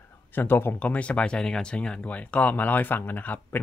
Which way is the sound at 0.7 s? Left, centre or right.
Left.